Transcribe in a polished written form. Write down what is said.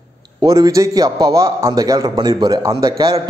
ஒரு விஜய்க்கு அப்பாவா அந்த கேரக்டர் பண்ணியிருப்பார். அந்த கேரக்டர்.